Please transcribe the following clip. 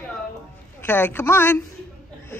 Okay, come on.